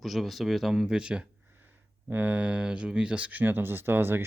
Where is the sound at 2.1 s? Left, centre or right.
Right.